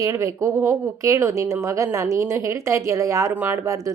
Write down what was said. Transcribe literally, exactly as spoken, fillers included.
ಕೇಳಬೇಕು, ಹೋಗು ಕೇಳು ನಿನ್ನ ಮಗನ್ನ, ನೀನು ಹೇಳ್ತಾ ಇದೆಯಲ್ಲ ಯಾರು ಮಾಡಬಾರ್ದು.